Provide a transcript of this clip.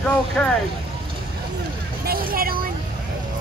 Okay. They hit head on.